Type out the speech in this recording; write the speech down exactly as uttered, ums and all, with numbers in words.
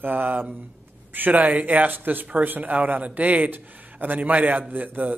Um, should I ask this person out on a date? And then you might add the, the